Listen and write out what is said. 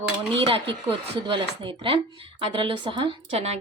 ನೀರು ಹಾಕಿ ಕುದಿಸಿದ್ವಲ್ಲ ಸ್ನೇಹಿತರೆ, ಅದರಲ್ಲೂ ಸಹ ಚೆನ್ನಾಗಿ.